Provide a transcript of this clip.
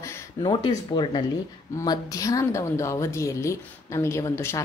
Notice ಬೋರ್ಡ್ನಲ್ಲಿ ಮಧ್ಯಾಹ್ನದ ಒಂದು ಅವಧಿಯಲ್ಲಿ ನಮಗೆ ಒಂದು ಶಾಲಾ.